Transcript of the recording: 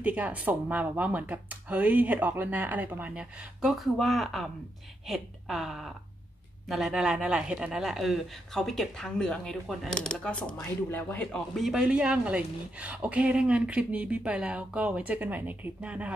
ติ๊กอะส่งมาแบบว่าเหมือนกับเฮ้ยเห็ดออกแล้วนะอะไรประมาณเนี้ยก็คือว่า เห็ด นั่นแหละนั่นแหละนั่นแหละเห็ดอันนั้นแหละเออเขาไปเก็บทางเหนือไงทุกคนเออแล้วก็ส่งมาให้ดูแล้วว่าเห็ดออกบีไปหรือยังอะไรอย่างนี้โอเคถ้างั้นคลิปนี้บีไปแล้วก็ไว้เจอกันใหม่ในคลิปหน้านะคะ